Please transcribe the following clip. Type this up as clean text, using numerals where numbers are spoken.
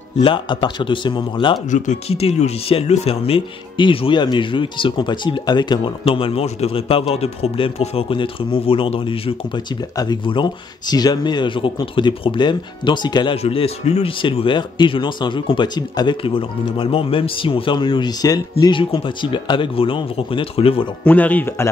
Là, à partir de ce moment-là, je peux quitter le logiciel, le fermer et jouer à mes jeux qui sont compatibles avec un volant. Normalement, je ne devrais pas avoir de problème pour faire reconnaître mon volant dans les jeux compatibles avec volant. Si jamais je rencontre des problèmes, dans ces cas-là, je laisse le logiciel ouvert et je lance un jeu compatible avec le volant. Mais normalement, même si on ferme le logiciel, les jeux compatibles avec volant vont reconnaître le volant. On arrive à la